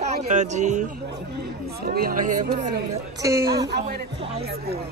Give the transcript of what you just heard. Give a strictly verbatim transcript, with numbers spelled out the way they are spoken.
Pudgy. So we out here. Who that over there? T.